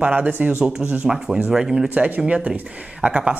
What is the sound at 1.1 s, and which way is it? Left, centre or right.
Speech, centre.